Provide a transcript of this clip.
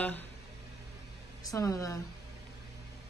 Some of the